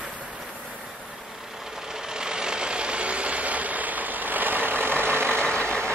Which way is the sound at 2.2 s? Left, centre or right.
Centre.